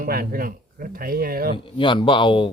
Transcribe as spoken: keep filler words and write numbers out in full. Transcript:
บ้านพี่น้องรถไถไงแล้ว ย้อนบ่เอา